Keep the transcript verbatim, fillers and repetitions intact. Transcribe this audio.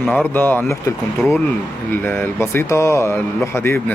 النهارده عن لوحة الكنترول البسيطة. اللوحة دي.